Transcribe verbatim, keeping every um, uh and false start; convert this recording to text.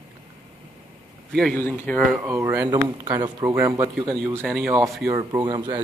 We are using here a random kind of program, but you can use any of your programs as.